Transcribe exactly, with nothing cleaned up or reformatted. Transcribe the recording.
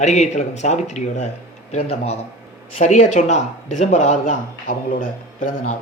நடிகை திலகம் சாவித்திரியோட பிறந்த மாதம். சரியாக சொன்னால் டிசம்பர் ஆறு தான் அவங்களோட பிறந்த நாள்.